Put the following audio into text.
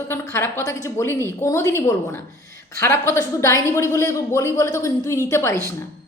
কারণ খারাপ কথা কিছু বলিনি, কোনোদিনই বলবো না খারাপ কথা। শুধু ডাইনি বলি বলে তোকে তুই নিতে পারিস না।